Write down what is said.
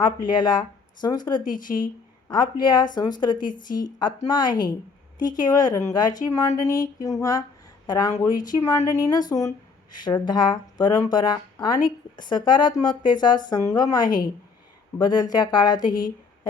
आपल्या संस्कृतीची आत्मा आहे. ती केवळ रंगाची मांडणी किंवा रांगोळीची मांडणी नसून श्रद्धा, परंपरा आणि सकारात्मकतेचा संगम आहे. बदलत्या काळातही.